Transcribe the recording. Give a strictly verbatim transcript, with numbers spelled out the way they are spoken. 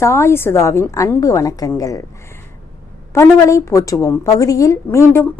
சாய் சுதாவின் அன்பு வணக்கங்கள். பணுவலை போற்றுவோம் பகுதியில் மீண்டும்.